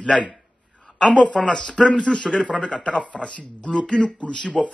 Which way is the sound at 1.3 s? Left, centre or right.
Left.